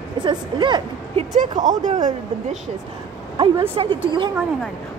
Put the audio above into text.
It says, look, he took all the dishes. I will send it to you. Hang on, hang on.